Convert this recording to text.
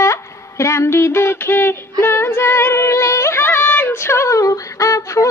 राम्री देखे नजरले हान्छौ आफू।